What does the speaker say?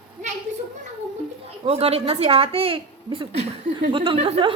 Naibisog mo na, humuti ko. Oh, galit na si ate. Gutom na daw.